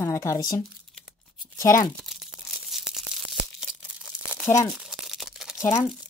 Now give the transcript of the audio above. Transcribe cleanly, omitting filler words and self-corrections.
Sana da kardeşim. Kerem. Kerem. Kerem.